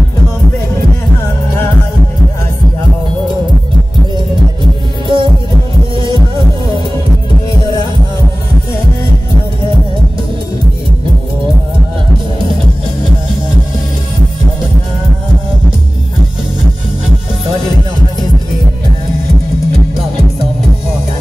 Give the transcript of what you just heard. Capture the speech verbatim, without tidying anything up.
น้องเป็นแม่ห่างทายกาเสียว เรื่องอดีตเคยบอกเคยเอา ยินดีรับเอาแม้เราเคย มีผัว ขอบคุณครับ สวัสดีพี่น้องทางศรีสะเกษนะฮะ รอบที่สองของพ่อกัน